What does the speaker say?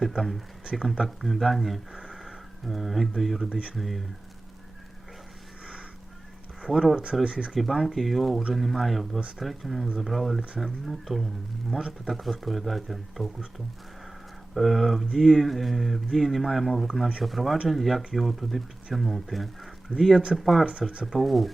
Там всі контактні дані геть до юридичної. Форвард — це російський банк, і його вже немає, в 23-му забрали ліцензію. Ну то можете так розповідати, толку що. В Дії немає мов виконавчого провадження, як його туди підтягнути? Дія — це парсер, це павук.